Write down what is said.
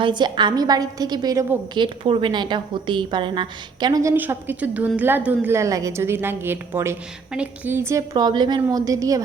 যে আমি বাড়ির থেকে বেরোবো, গেট পড়বে না, এটা হতেই পারে না। কেন জানি সব কিছু ধুন্দলা ধুন্দলা লাগে যদি না গেট পড়ে। মানে কী যে প্রবলেমের মধ্যে দিয়ে।